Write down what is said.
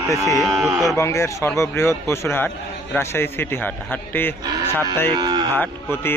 দেখতেছি উত্তরবঙ্গের সর্ববৃহৎ পশুর হাট রাজশাহী সিটি হাট। হাটটি সাপ্তাহিক হাট, প্রতি